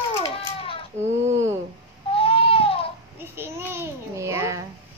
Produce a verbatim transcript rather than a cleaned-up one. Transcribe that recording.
U. Di sini. Iya.